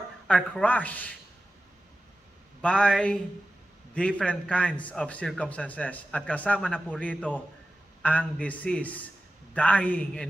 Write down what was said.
Are crushed by different kinds of circumstances. At kasama na po rito ang disease, dying, and